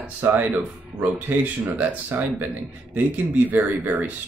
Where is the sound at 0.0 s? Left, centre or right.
Right.